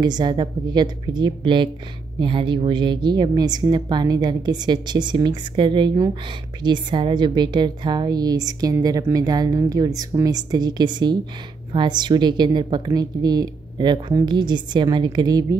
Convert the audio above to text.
ज़्यादा पकेगा तो फिर ये ब्लैक निहारी हो जाएगी। अब मैं इसके अंदर पानी डाल के इसे अच्छे से मिक्स कर रही हूँ। फिर ये सारा जो बैटर था ये इसके अंदर अब मैं डाल दूँगी और इसको मैं इस तरीके से ही फास्ट चूल्हे के अंदर पकने के लिए रखूँगी, जिससे हमारी ग्रेवी।